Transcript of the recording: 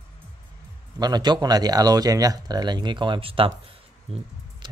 Bác nào chốt con này thì alo cho em nha. Đây là những cái con em sưu tầm.